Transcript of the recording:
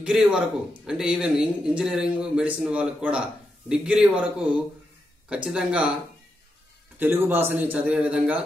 Degree వరకు, అంటే even engineering, medicine వాళ్ళకు కూడా డిగ్రీ వరకు ఖచ్చితంగా తెలుగు భాషని చదివే విధంగా.